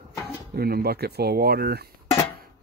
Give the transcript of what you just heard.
Aluminum bucket full of water.